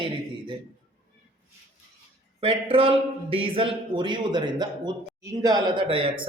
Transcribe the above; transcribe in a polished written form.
ಈ ರೀತಿ ಇದೆ. ಪೆಟ್ರೋಲ್, ಡೀಸೆಲ್ ಉರಿಯುವುದರಿಂದ ಇಂಗಾಲದ ಡೈಆಕ್ಸೈಡ್.